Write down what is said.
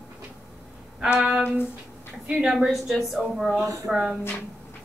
A few numbers just overall from